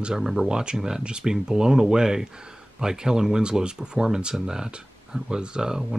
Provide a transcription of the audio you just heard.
I remember watching that and just being blown away by Kellen Winslow's performance in that. That was one